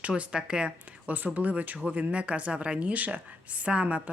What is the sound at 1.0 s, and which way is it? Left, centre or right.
Speech, right.